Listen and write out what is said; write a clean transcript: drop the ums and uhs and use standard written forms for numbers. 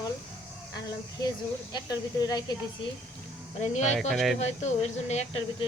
আর হলাম খেজুর একটার ভিতরে রাইখে দিছি, মানে নেওয়াই কষ্ট হয় তো, এর জন্য একটার ভিতরে।